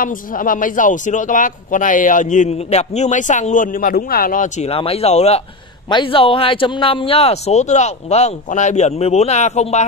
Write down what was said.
Máy dầu, xin lỗi các bác. Con này nhìn đẹp như máy xăng luôn nhưng mà đúng là nó chỉ là máy dầu đấy ạ. Máy dầu 2.5 nhá, số tự động. Vâng, con này biển 14A032.